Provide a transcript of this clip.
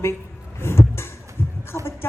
บิ๊ก ข้าพเจ้า